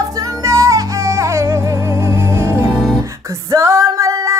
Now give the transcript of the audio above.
To me. 'Cause all my life.